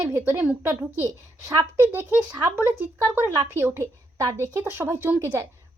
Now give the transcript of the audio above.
ভেতরে মুখটা ঢুকিয়ে সাপটি দেখেই সাপ বলে চিৎকার করে লাফিয়ে ওঠে। তা দেখে তো সবাই চমকে যায়।